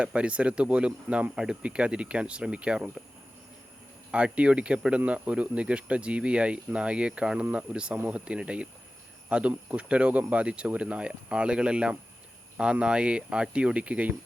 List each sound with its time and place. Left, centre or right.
0.0 s speech: centre
4.1 s speech: centre